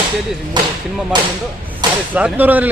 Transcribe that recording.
Cinema ಮಾಡಲೆಂದು ಹಾರೈಸುತ್ತೇನೆ. ಸಾತ್ನೂರಲ್ಲಿ.